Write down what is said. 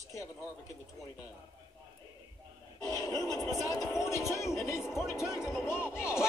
Kevin Harvick in the 29. Newman's beside the 42, and he's 42's in the wall.